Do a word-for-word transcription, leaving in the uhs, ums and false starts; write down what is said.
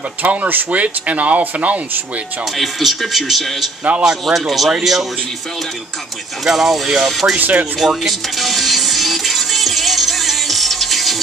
A toner switch and an off and on switch on it. The scripture says, Not like regular radios. We got all the uh, presets working.